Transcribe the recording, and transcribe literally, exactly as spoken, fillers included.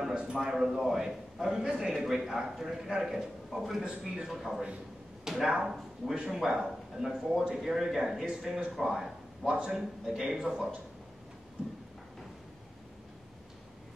Myra Loy have been visiting the great actor in Connecticut, hoping to speed his recovery. For now, wish him well and look forward to hearing again his famous cry, "Watson, the game's afoot."